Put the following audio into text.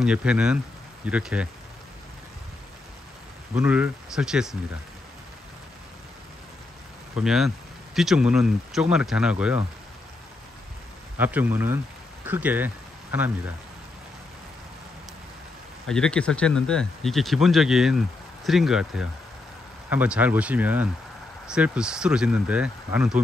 옆에는 이렇게 문을 설치했습니다. 보면 뒤쪽 문은 조그맣게 하나고요. 앞쪽 문은 크게 하나입니다. 이렇게 설치했는데 이게 기본적인 틀인 것 같아요. 한번 잘 보시면 셀프 스스로 짓는데 많은 도움이.